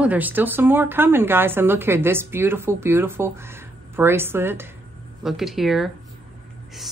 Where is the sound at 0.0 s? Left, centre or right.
Centre.